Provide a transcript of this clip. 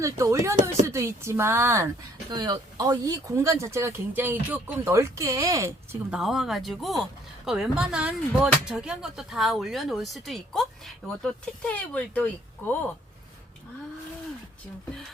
또 올려놓을 수도 있지만 또 이 공간 자체가 굉장히 조금 넓게 지금 나와가지고 그러니까 웬만한 뭐 저기 한 것도 다 올려놓을 수도 있고, 이것도 티 테이블도 있고, 아, 지금.